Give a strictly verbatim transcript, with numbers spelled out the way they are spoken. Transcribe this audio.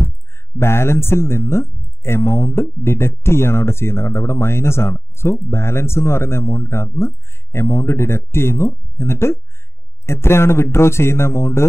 ബാലൻസിൽ നിന്ന് amount deduct ചെയ്യാണ് അവിടെ ചെയ്യുന്നത്. കണ്ടോ, ഇവിടെ മൈനസ് ആണ്. സോ ബാലൻസ് എന്ന് പറയുന്ന എമൗണ്ടിനകത്ത് നിന്ന് എമൗണ്ട് ഡിഡക്റ്റ് ചെയ്യുന്നു. എന്നിട്ട് എത്രയാണ് വിഡ്രോ ചെയ്യുന്ന എമൗണ്ട്?